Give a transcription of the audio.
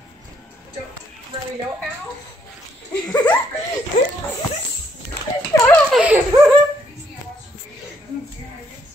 Don't really know how.